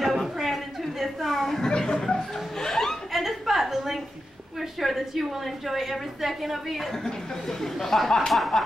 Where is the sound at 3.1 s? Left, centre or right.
Centre.